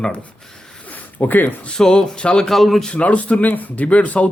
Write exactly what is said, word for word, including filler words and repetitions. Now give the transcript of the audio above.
Okay, so చాలా కాలం నుంచి నడుస్తున్నాయి డిబేట్స్.